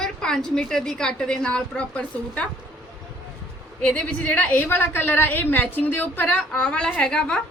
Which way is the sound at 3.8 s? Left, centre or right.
Centre.